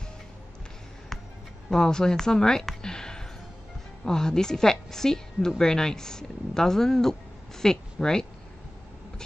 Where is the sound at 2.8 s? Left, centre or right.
Centre.